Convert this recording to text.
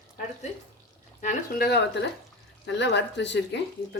அடுத்து நான் சுண்டக்காய் வத்தலை நல்லா வறுத்து வச்சுருக்கேன். இப்போ